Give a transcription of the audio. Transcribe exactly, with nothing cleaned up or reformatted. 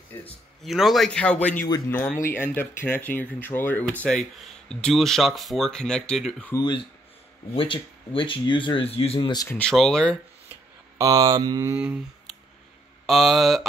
Is, you know, like how when you would normally end up connecting your controller, it would say DualShock four connected, who is, which, which user is using this controller? Um, uh,